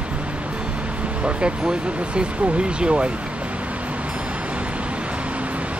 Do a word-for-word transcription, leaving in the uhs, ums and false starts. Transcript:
Qualquer coisa vocês corrigem eu aí.